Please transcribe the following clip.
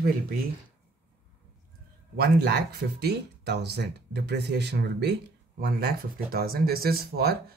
Will be 1,50,000. Depreciation will be 1,50,000. This is for